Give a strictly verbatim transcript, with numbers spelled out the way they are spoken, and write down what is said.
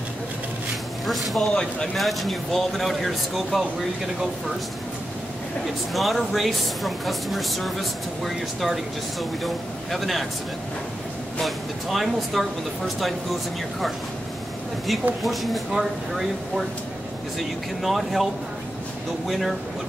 First of all, I, I imagine you've all been out here to scope out where you're gonna go first. It's not a race from customer service to where you're starting, just so we don't have an accident. But the time will start when the first item goes in your cart. The people pushing the cart, very important, is that you cannot help the winner put